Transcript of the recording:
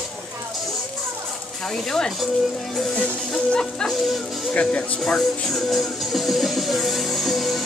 How are you doing? Got that Spartan shirt on.